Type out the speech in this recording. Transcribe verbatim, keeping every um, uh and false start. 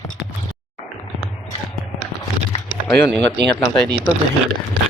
Ayun, ingat-ingat lang tayo dito dahil.